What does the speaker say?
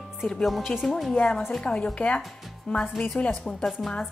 Sirvió muchísimo y además el cabello queda más liso y las puntas más